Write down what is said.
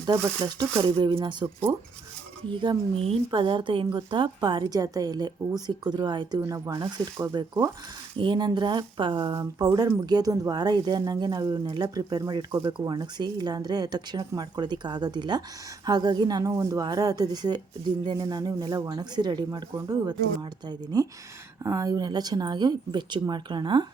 ಅರ್ಧ ಬಟ್ಲಷ್ಟು ಕರಿಬೇವಿನ ಸೊಪ್ಪು. ಈಗ ಮೇನ್ ಪದಾರ್ಥ ಏನು ಗೊತ್ತಾ? ಪಾರಿಜಾತ ಎಲೆ. ಹೂವು ಸಿಕ್ಕಿದ್ರು ಆಯಿತು, ಇವನ್ನ ಒಣಗಿಸಿಟ್ಕೋಬೇಕು. ಏನಂದ್ರೆ ಪೌಡರ್ ಮುಗಿಯೋದು ಒಂದು ವಾರ ಇದೆ ಅನ್ನೋಂಗೆ ನಾವು ಇವನ್ನೆಲ್ಲ ಪ್ರಿಪೇರ್ ಮಾಡಿ ಇಟ್ಕೋಬೇಕು ಒಣಗಿಸಿ, ಇಲ್ಲಾಂದರೆ ತಕ್ಷಣಕ್ಕೆ ಮಾಡ್ಕೊಳ್ಳೋದಕ್ಕೆ ಆಗೋದಿಲ್ಲ. ಹಾಗಾಗಿ ನಾನು ಒಂದು ವಾರ 10 ದಿವಸದಿಂದನೇ ನಾನು ಇವನ್ನೆಲ್ಲ ಒಣಗಿಸಿ ರೆಡಿ ಮಾಡಿಕೊಂಡು ಇವತ್ತು ಮಾಡ್ತಾಯಿದ್ದೀನಿ. ಇವನ್ನೆಲ್ಲ ಚೆನ್ನಾಗಿ ಬೆಚ್ಚಗೆ ಮಾಡ್ಕೊಳ್ಳೋಣ.